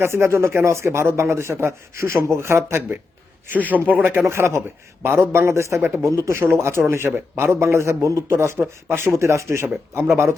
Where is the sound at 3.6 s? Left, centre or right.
Right.